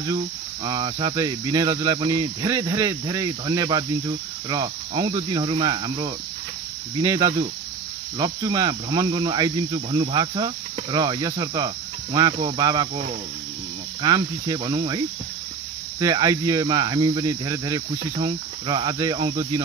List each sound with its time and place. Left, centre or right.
0.7 s cricket: right
16.0 s cricket: centre